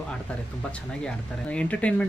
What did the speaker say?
ಆಡ್ತಾರೆ, ತುಂಬ ಚೆನ್ನಾಗಿ ಆಡ್ತಾರೆ. ಎಂಟರ್ಟೈನ್ಮೆಂಟ್.